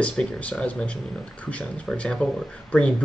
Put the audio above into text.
Figures. So as mentioned, the Kushans, for example, were bringing